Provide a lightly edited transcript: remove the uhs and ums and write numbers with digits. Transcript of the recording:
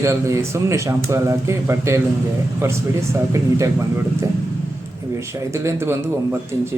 ನೀರಲ್ಲಿ ಸುಮ್ಮನೆ ಶಾಂಪೂ ಎಲ್ಲ ಹಾಕಿ ಬಟ್ಟೆಯಲ್ಲಿ ಹಿಂಗೆ ಒರೆಸ್ಬಿಡಿ ಸಾಕು, ನೀಟಾಗಿ ಬಂದ್ಬಿಡುತ್ತೆ. ವಿಷಯ ಇದು ಲೆಂತ್ ಬಂದು 9 ಇಂಚು.